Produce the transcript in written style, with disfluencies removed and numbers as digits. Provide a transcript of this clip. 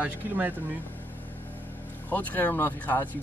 Kilometer nu. Groot scherm navigatie.